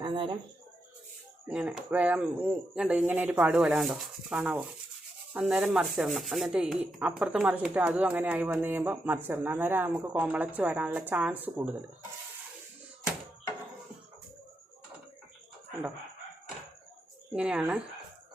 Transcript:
അന്നേരം ഇങ്ങനെ വേഗം കണ്ടോ, ഇങ്ങനെ ഒരു പാട് പോലെ കണ്ടോ, കാണാവോ? അന്നേരം മറിച്ചിടണം. എന്നിട്ട് ഈ അപ്പുറത്ത് മറിച്ചിട്ട് അതും അങ്ങനെ ആയി വന്നു കഴിയുമ്പോൾ മറിച്ചിടണം. അന്നേരം നമുക്ക് കോമളച്ച് വരാനുള്ള ചാൻസ് കൂടുതൽ. കണ്ടോ, ഇങ്ങനെയാണ്.